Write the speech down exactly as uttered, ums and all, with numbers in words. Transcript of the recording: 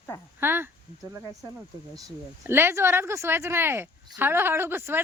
हा. तुला काय सण होते का सुयाचं? लय जोरात घुसवायचं नाही, हळूहळू घुसवायचं.